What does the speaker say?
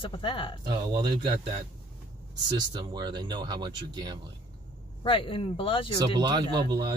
What's up with that? Oh, well, they've got that system where they know how much you're gambling. Right, and Bellagio didn't do that.